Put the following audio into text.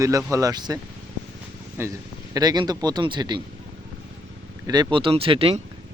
ফল আসছে। এই যে এটাই কিন্তু প্রথম সেটিং, এটাই প্রথম সেটিং।